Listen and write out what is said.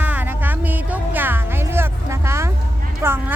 นะคะ มีทุกอย่างให้เลือกนะคะ กล่องละ